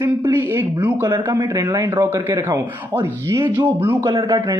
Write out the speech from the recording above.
simply एक blue colour का मैं trend line draw करके रखा हूं और ये जो ब्लू कलर का ट्रेंड